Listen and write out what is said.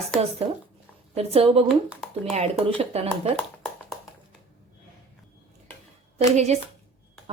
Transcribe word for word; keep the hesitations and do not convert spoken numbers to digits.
असतं, तर चव बघून तुम्ही ॲड करू शकता नंतर. तर हे जे